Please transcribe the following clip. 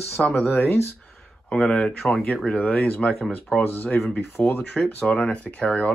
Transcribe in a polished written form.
Some of these, I'm going to try and get rid of these, make them as prizes even before the trip, so I don't have to carry